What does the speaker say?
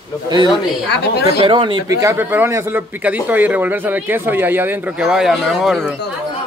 El pepperoni, picar pepperoni, hacerlo picadito y revolvérselo el queso y ahí adentro que vaya mejor.